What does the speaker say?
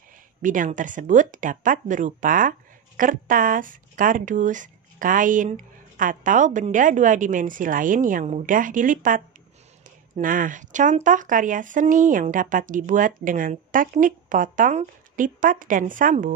Bidang tersebut dapat berupa kertas, kardus, kain, atau benda dua dimensi lain yang mudah dilipat. Nah, contoh karya seni yang dapat dibuat dengan teknik potong, lipat, dan sambung.